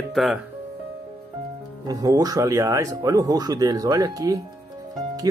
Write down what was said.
Um roxo, aliás. Olha o roxo deles, olha aqui. Que